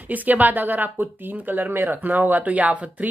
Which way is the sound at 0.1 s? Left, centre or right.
Right.